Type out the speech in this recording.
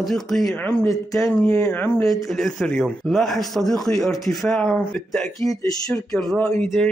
صديقي عملة تانية، عملة الإثريوم. لاحظ صديقي ارتفاعها، بالتأكيد الشركة الرائدة.